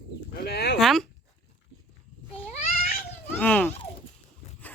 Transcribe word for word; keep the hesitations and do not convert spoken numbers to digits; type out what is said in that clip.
แล้ว หำ อืม